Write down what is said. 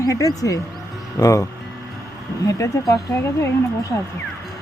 হেঁটেছে। ও। হেঁটেছে, কষ্ট হয়ে গেছে, এখানে বসে আছে।